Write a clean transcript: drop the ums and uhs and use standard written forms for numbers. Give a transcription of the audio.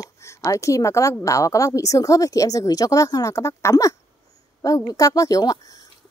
Đấy, khi mà các bác bảo các bác bị xương khớp ấy, thì em sẽ gửi cho các bác là các bác tắm à. Các bác hiểu không ạ?